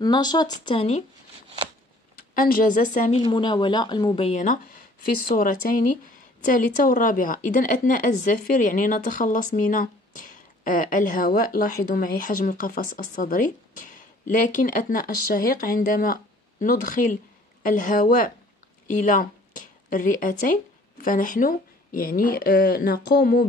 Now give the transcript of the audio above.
النشاط الثاني، أنجز سامي المناولة المبينة في الصورتين الثالثة والرابعة. إذا أثناء الزفير يعني نتخلص من الهواء، لاحظوا معي حجم القفص الصدري، لكن أثناء الشهيق عندما ندخل الهواء إلى الرئتين فنحن يعني نقوم.